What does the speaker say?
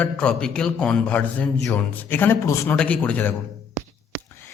Tropical convergent zones. এখানে প্রশ্নটা কি করেছে দেখো।